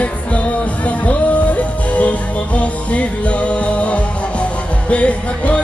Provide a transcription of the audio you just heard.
אצלו סחוי ומעושים לו והכל.